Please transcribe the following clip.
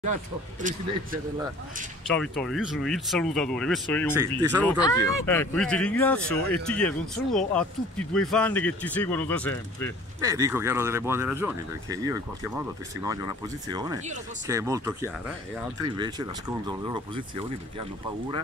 Presidente della... Ciao Vittorio, io sono il salutatore, questo è un video. Sì, Ti saluto anch'io. Ecco, io ti ringrazio e ti chiedo un saluto a tutti i tuoi fan che ti seguono da sempre. Beh, dico che hanno delle buone ragioni, perché io in qualche modo testimonio una posizione che è molto chiara e altri invece nascondono le loro posizioni perché hanno paura.